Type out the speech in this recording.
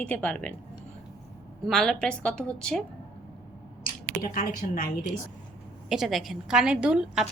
নিতে পারবেন। মালার প্রাইস কত হচ্ছে? এটা কালেকশন নাই, এটা। এটা দেখেন কানের দুল।